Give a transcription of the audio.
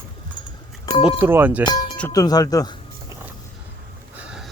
못 들어와 이제. 죽든 살든.